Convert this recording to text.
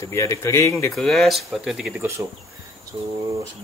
Kita biar dia kering, dia keras, lepas tu nanti kita gosok. So.